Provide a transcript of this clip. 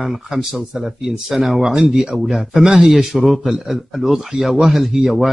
35 سنة وعندي أولاد، فما هي شروط الأضحية وهل هي